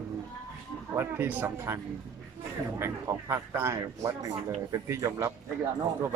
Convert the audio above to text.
วัดที่สำคัญ แห่งของภาคใต้วัดหนึ่งเลย เป็นที่ยอมรับของทั่ว